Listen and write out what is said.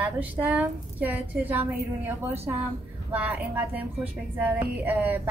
نداشتم که توی جمع ایرونیا باشم و اینقدر بهم خوش بگذره.